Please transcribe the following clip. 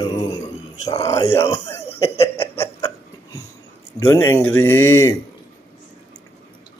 Sayang. Don't angry.